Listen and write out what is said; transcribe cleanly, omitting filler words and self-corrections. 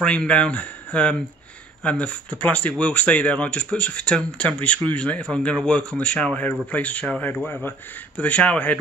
Frame down, and the plastic will stay there, and I just put some temporary screws in it if I'm going to work on the shower head or replace the shower head or whatever. But the shower head